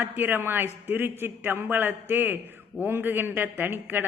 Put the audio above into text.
மாத்திரமாய் திருச்சிற்றம்பலத்தே ஓங்குகின்ற தனிக்கட.